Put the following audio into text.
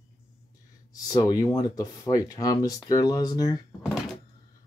So you wanted to fight, huh, Mr. Lesnar?